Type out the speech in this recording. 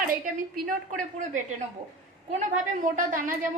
আর এইটা আমি পিনট করে পুরো বেটে নেবো, কোনোভাবে মোটা দানা যেমন।